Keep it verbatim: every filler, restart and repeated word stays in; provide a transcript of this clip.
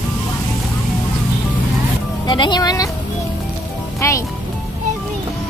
Dadanya mana? Hai.